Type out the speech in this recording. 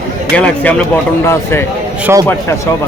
Galaxy, আমরা বটনটা আছে, সব। সব।